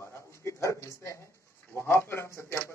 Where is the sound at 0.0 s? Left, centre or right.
Left.